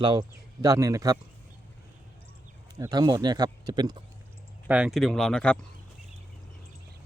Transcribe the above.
เราด้านหนึ่งนะครับ ทั้งหมดเนี่ยครับจะเป็น แปลงที่ดินของเรานะครับ